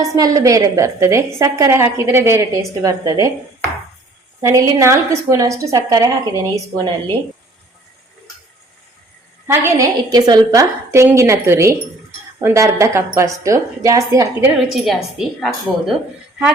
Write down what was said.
Smell ಬೇರೆ ಬರ್ತದೆ, ಸಕ್ಕರೆ ಹಾಕಿದರೆ ಬೇರೆ ಟೇಸ್ಟ್ ಬರ್ತದೆ. ನಾನಿಲ್ಲಿ 4 ಸ್ಪೂನಷ್ಟು ಸಕ್ಕರೆ ಹಾಕಿದ್ದೇನೆ ಈ ಸ್ಪೂನಲ್ಲಿ. ಹಾಗೆಯೇ ಇದಕ್ಕೆ ಸ್ವಲ್ಪ ತೆಂಗಿನ ತುರಿ ಒಂದು ಅರ್ಧ ಕಪ್ಪಷ್ಟು, ಜಾಸ್ತಿ ಹಾಕಿದರೆ ರುಚಿ ಜಾಸ್ತಿ ಹಾಕ್ಬೋದು.